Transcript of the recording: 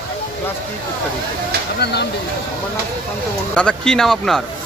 Plastic ইত্যাদি ইত্যাদি। আপনার নাম? আমার নাম সুশান্ত মণ্ডল। দাদা, কি নাম আপনার?